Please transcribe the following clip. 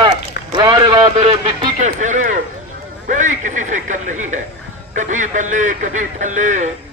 वाह रे वाह मेरे मिट्टी के शेरों, कोई किसी से कम नहीं है। कभी बल्ले कभी थल्ले।